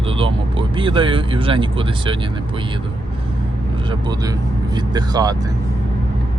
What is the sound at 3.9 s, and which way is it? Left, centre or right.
Speech, centre.